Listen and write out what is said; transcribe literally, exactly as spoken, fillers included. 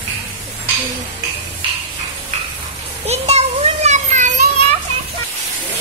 இந்த ஊர்ல மழையே.